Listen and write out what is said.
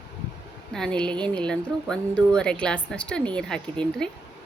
ನಾನಿಲ್ಲಿ ಏನಿಲ್ಲ ಅಂದರೂ 1.5 ಗ್ಲಾಸ್ನಷ್ಟು ನೀರು ಹಾಕಿದ್ದೀನಿ ರೀ.